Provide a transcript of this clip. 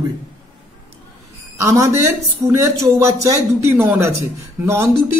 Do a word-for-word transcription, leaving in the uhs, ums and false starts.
আমাদের স্কুলের চৌবাচ্চায় দুটি নল আছে, নল দুটি।